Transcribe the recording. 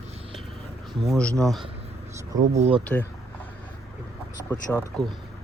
Можна спробувати спочатку.